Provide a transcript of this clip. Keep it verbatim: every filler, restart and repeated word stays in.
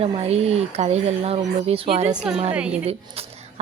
மாதிரி கதைகள்லாம் ரொம்பவே சுவாரஸ்யமாக இருந்தது.